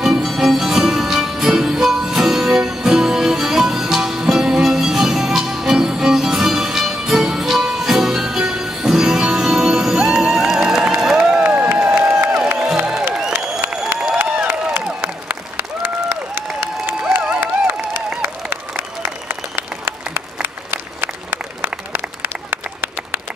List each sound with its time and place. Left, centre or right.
0.0 s music: centre
11.4 s crowd: centre
13.3 s applause: right
14.4 s a sound: right
15.0 s applause: right
17.4 s a sound: right
19.0 s applause: right